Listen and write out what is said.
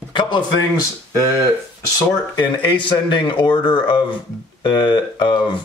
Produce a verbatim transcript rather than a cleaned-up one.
A couple of things, uh, sort in ascending order of, uh, of.